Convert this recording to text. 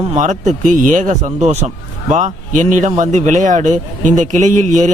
மரத்துக்கு ஏக சந்தோஷம். வா, என்னிடம் வந்து விளையாடு, இந்த கிளையில் ஏறி.